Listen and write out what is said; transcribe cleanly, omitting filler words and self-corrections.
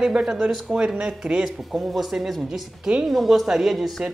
Libertadores com o Hernán Crespo. Como você mesmo disse, quem não gostaria de ser